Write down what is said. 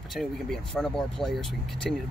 Opportunity we can be in front of our players. We can continue to